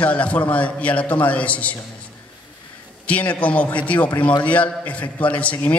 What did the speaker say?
A la forma y a la toma de decisiones. Tiene como objetivo primordial efectuar el seguimiento.